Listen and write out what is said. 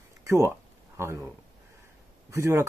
今日は、藤原。